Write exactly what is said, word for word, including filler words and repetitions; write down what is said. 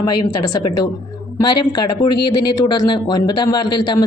പൂർണ്ണമായും തടസ്സപ്പെട്ടു. മരം കടപുഴകിയതിനെ തുടർന്ന് ഒൻപതാം വാർഡിൽ താമസിക്കുന്ന.